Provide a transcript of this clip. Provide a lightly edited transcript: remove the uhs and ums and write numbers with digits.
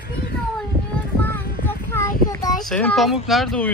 Oynuyorum ancak arkadaşlar. Senin Pamuk nerede uyudu?